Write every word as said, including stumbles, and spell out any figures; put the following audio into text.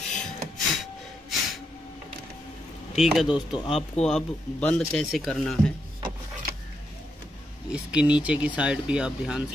ठीक है दोस्तों, आपको अब बंद कैसे करना है, इसके नीचे की साइड भी आप ध्यान से।